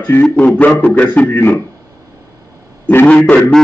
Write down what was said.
Àti Oòduà Progressive Union, èmi pẹ̀lú.